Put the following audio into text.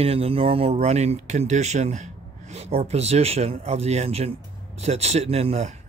In the normal running condition or position of the engine that's sitting in the